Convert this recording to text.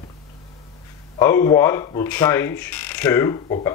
01 will change to, we'll put